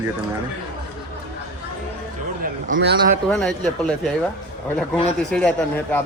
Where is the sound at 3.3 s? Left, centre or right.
Centre.